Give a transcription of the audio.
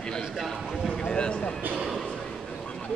Es lo mejor que le das.